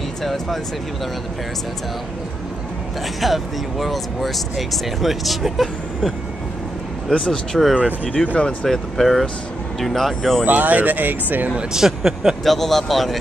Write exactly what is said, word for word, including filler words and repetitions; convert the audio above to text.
It's probably the same people that run the Paris Hotel that have the world's worst egg sandwich. This is true. If you do come and stay at the Paris, do not go and eat there. Buy The egg sandwich. Double up on it.